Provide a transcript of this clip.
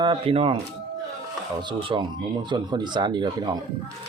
บพี่น้อง เข้าสู่ช่องหนุ่มเมืองชลคนอีสานอีกแล้วพี่น้อง